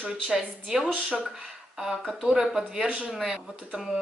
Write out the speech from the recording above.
Часть девушек, которые подвержены вот этому